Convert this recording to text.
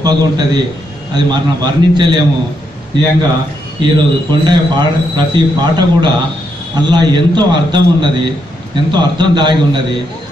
గొప్పగా ఉంటుంది, అది మనం వర్ణించలేము. నిజంగా ఈరోజు కొండయ్య ప్రతి పాట కూడా అలా ఎంతో అర్థం ఉన్నది, ఎంతో అర్థం దాగి ఉన్నది.